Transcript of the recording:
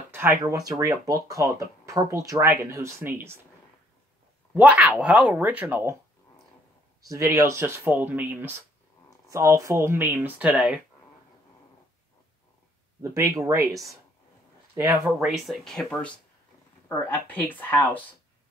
Tiger wants to read a book called The Purple Dragon Who Sneezed. Wow, how original. This video's just full of memes. It's all full of memes today. The big race. They have a race at Kipper's, or at Pig's house.